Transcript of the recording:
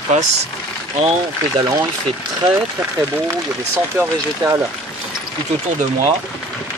Passe en pédalant, il fait très très très beau, il y a des senteurs végétales tout autour de moi.